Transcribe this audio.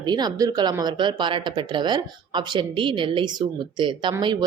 அப்படின்னு அப்துல் கலாம் அவர்களால் பாராட்ட பெற்றவர் ஆப்ஷன் டி நெல்லை சு முத்து. தம்மை.